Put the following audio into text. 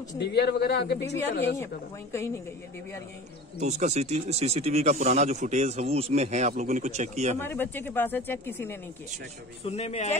DVR वगैरह आगे पीछे डीवीआर यही है, वहीं कहीं नहीं गई है, डीवीआर यही है। तो उसका सीसीटीवी का पुराना जो फुटेज है वो उसमें है, आप लोगों ने कुछ चेक किया? हमारे बच्चे के पास है, चेक किसी ने नहीं किया। सुनने में आया।